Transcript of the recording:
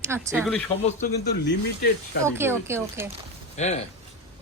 এগুলি সমস্ত কিন্তু লিমিটেড শাড়ি। ওকে ওকে ওকে। হ্যাঁ।